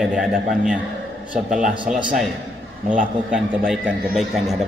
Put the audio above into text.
Di hadapannya setelah selesai melakukan kebaikan-kebaikan di hadapan.